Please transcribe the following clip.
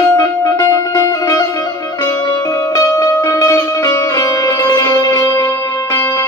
(no speech)